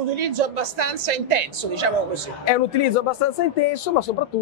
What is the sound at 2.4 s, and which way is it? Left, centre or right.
Speech, left.